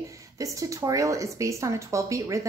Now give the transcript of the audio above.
This tutorial is based on a 12-beat rhythm.